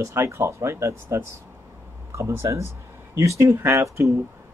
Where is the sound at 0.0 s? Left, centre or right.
Right.